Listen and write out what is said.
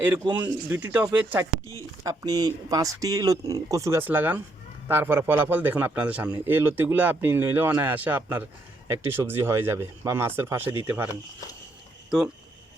এরকম দুইটি টপে চারটি আপনি পাঁচটি কচু গাছ লাগান, তারপরে ফলাফল দেখুন আপনাদের সামনে। এই লতিগুলো আপনি নিলে অনায়াসে আপনার একটি সবজি হয়ে যাবে বা মাছের ফাঁসে দিতে পারেন। তো।